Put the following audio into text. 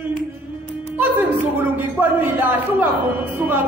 Uthi mzukulu ngikubona uyilahla ungavumi ukusuka.